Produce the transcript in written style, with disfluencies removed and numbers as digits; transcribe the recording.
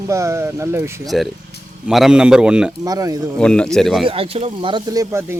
ரொம்ப நல்ல விஷயம். சரி, மரம் நம்பர் 1. மரம் இது 1. சரி வாங்க. ஆக்சுவலாக மரத்துலேயே பார்த்தீங்கன்னா.